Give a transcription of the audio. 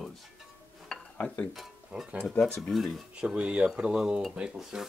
I think that's a beauty. Should we put a little maple syrup?